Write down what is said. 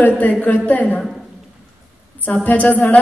कळतंय, कळतंय ना? चाफ्याच्या झाडा.